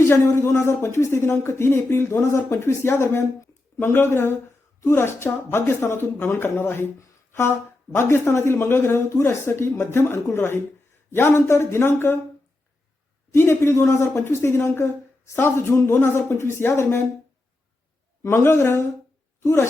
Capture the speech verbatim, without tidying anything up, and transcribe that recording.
जानेवारी दोन हजार पंचवीस ते दिनांक तीन एप्रिल दोन हजार पंचवीस या दरम्यान मंगळ ग्रह तूळ राशीच्या भाग्यस्थानातून भ्रमण करणार आहे. हा भाग्यस्थानातील मंगळ ग्रह तूळ राशीसाठी मध्यम अनुकूल राहील. यानंतर दिनांक तीन एप्रिल दोन हजार पंचवीस ते दिनांक सात जून दोन हजार पंचवीस या दरम्यान मंगळ ग्रह तूळ राशी.